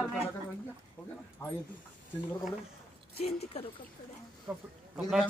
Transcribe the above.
हो गया ना? हाँ, ये तो चेंज करो कपड़े। चेंज करो कपड़े। कपड़ा।